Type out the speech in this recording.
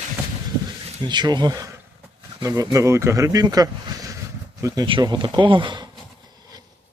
Нічого. Невелика гребінка. Тут нічого такого.